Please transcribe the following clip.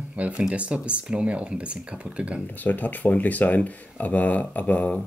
Weil für den Desktop ist GNOME ja auch ein bisschen kaputt gegangen. Das soll touchfreundlich sein, aber.